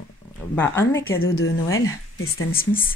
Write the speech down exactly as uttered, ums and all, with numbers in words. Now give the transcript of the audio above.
Bah, un de mes cadeaux de Noël, les Stan Smith.